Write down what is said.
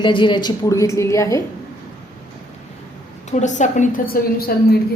जिऱ्याची पूड घेतलेली आहे. थोडंसं आपण इथं चवीनुसार मीठ.